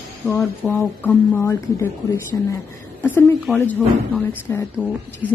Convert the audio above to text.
और वाह, कमाल की डेकोरेशन है। असल में college home economics का है तो चीज़ें।